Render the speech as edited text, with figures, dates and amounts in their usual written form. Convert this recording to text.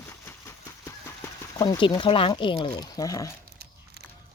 คนกินเขาล้างเองเลยนะคะ